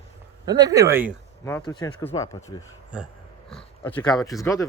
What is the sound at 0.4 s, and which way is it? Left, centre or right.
Speech, centre.